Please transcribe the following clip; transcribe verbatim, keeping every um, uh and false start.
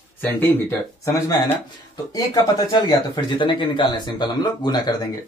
Centimetre. समझ में आया ना? तो एक का पता चल गया तो फिर जितने के निकालना है सिंपल हम लोग गुना कर देंगे।